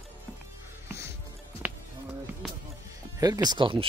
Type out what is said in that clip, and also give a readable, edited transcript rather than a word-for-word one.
Herkes kalkmış.